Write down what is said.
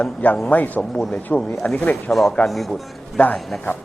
ยังไม่สมบูรณ์ในช่วงนี้ อันนี้เขาเรียกชะลอการมีบุตรได้นะครับ